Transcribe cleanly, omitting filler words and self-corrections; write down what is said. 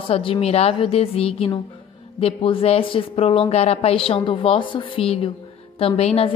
Admirável desígnio, depusestes prolongar a paixão do vosso Filho, também nas